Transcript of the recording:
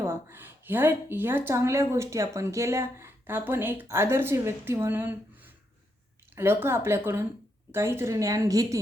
ह्या ह्या चांगल्या गोष्टी आपण केल्या तर आपण एक आदर्श व्यक्ती म्हणून लोक आपल्याकडून काहीतरी ज्ञान घेतील.